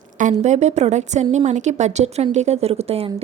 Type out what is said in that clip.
NY Bae products అన్నీ మనకి budget ఫ్రెండ్లీగా దొరుకుతాయండి.